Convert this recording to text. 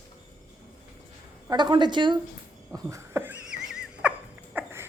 അവിടെ കൊണ്ടുവച്ചു.